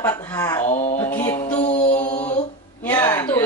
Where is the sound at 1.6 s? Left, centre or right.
Left.